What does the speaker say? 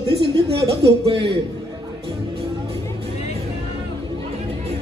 Thí sinh tiếp theo đã thuộc về.